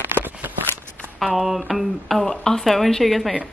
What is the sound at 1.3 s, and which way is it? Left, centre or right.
Speech, centre.